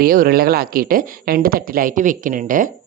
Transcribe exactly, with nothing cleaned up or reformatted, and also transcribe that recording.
ഉരുളകളാക്കിയിട്ട് രണ്ട് തട്ടിലായിട്ട് വെക്കുന്നുണ്ട്.